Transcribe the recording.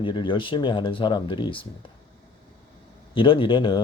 일을 열심히 하는 사람들이 있습니다. 이런 일에는